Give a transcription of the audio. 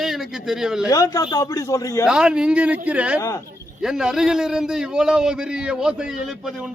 எனக்கு தெரியவில்லை. ஏன் தாத்தா அப்படி சொல்றீங்க? நான் இங்கு நிற்கிறேன், என் அருகில் இருந்து இவ்வளவு பெரிய ஓசையை எழுப்பது.